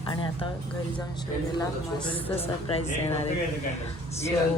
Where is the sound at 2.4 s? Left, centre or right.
Centre.